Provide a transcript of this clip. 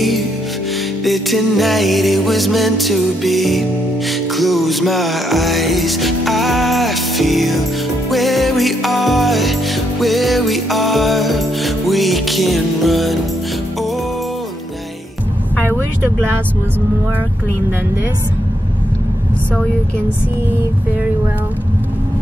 That tonight it was meant to be. Close my eyes, I feel where we are, where we are. We can run all night. I wish the glass was more clean than this, so you can see very well.